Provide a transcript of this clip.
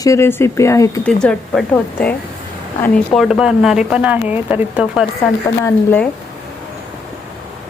अशी रेसिपी आहे की ती झटपट होते आणि पोट भरणारी पण आहे. तर इथं फरसाण पण आणलं आहे.